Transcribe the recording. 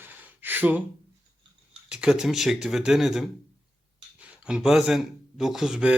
Şu dikkatimi çekti ve denedim. Hani bazen 9B.